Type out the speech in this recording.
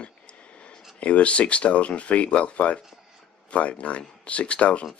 He was 6,000 feet, well, 5, 5, 9, 6,000.